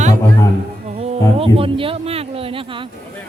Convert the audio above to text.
ครับอาหาร โอ้โห คนเยอะมากเลยนะคะ